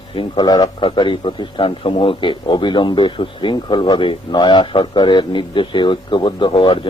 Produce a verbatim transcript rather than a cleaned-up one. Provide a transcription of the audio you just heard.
শৃঙ্খলা রক্ষাকারী প্রতিষ্ঠানসমূহকে অবিলম্বে সুশৃঙ্খলভাবে নয়া সরকারের নির্দেশে ঐক্যবদ্ধ হওয়ার।